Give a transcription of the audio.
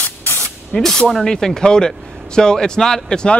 You just go underneath and coat it. So it's not